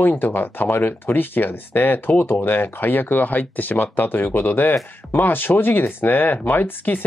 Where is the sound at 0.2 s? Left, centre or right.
Left.